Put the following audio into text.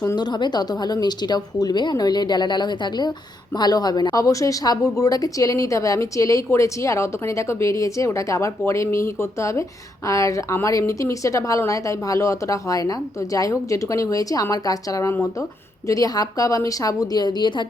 সুন্দর হবে তত ভালো মিষ্টিটাও ফুলবে, আর নইলে ডেলা ডেলা হয়ে থাকলে ভালো হবে না। অবশ্যই সাবুর গুঁড়োটাকে চেলে নিতে হবে, আমি চেলেই করেছি। আর অতখানি দেখো বেরিয়েছে, ওটাকে আবার পরে মিহি করতে হবে। আর আমার এমনিতেই মিক্সারটা ভালো নয়, তাই ভালো অতটা হয় না। তো যাই হোক, যেটুকানি হয়েছে আমার কাজ চালানোর মতো। যদি হাফ কাপ আমি সাবু দিয়ে থাকি।